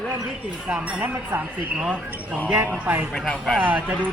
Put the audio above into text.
เริ่มที่ติ่มซำอันนั้นมัน30เนาะผมแยกลงไป ไม่เท่ากัน จะดู